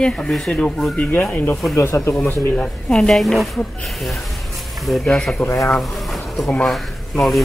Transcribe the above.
ABC 23, Indofood 21,9. Ada Indofood. Ya. Beda 1 real, 1,05.